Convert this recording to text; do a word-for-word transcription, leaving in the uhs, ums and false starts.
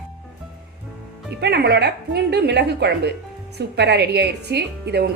இப்போ நம்மளோட பூண்டு மிளகு குழம்பு சூப்பராக ரெடி ஆயிடுச்சு. இதை உங்கள்